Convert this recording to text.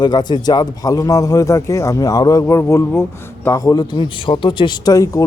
গাছের জাত ভালো না হয়ে থাকে, আমি আরও একবার বলবো, তাহলে তুমি শত চেষ্টাই।